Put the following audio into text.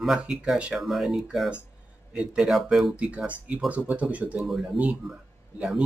Mágicas, chamánicas, terapéuticas, y por supuesto que yo tengo la misma.